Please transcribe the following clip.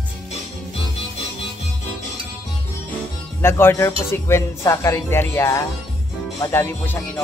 Nag-order po si Gwen sa karinderya. Madami po siyang in.